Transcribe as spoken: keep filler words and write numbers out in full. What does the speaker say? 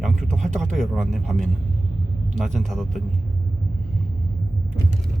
양쪽 다 활짝활짝 열어놨네. 밤에는. 낮엔 닫았더니.